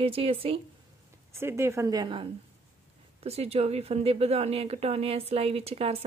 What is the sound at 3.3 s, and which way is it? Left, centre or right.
Speech, right.